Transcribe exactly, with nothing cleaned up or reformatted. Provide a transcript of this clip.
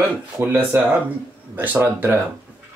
كل ساعة بعشرة دراهم.